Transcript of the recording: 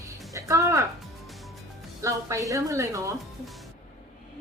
แล้วก็ เราไปเริ่มกันเลยเนาะ